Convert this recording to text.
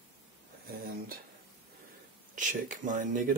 And check my negative.